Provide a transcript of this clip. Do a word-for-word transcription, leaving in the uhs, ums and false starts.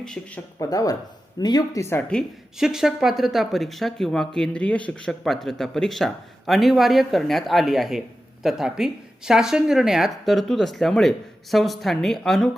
शिक्षक पदावर नियुक्तीसाठी शिक्षक पात्रता परीक्षा किंवा केंद्रीय शिक्षक पात्रता परीक्षा अनिवार्य करण्यात आली आहे. तथापि शासन निर्णयात तरतूद असल्यामुळे संस्थांनी अनु.